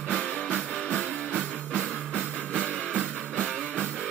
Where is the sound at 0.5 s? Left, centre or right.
Left.